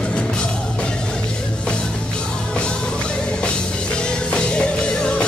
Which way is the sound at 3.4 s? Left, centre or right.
Left.